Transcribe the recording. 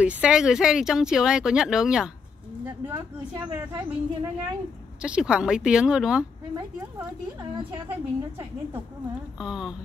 Gửi xe thì trong chiều nay có nhận được không nhỉ? Nhận được, gửi xe về Thái Bình thì nó nhanh. Chắc chỉ khoảng mấy tiếng thôi đúng không? Thấy mấy tiếng thôi, tí là xe Thái Bình nó chạy liên tục cơ mà. Ờ.